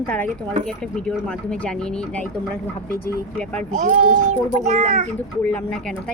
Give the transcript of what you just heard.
তার আগে তোমাদেরকে একটা ভিডিওর মাধ্যমে জানিয়ে নিই, নাই তোমরা ভাববে যে কী ব্যাপার, ভিডিও পোস্ট করবো বললাম কিন্তু করলাম না কেন। তাই।